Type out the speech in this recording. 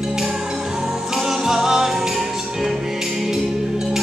The light is dimming.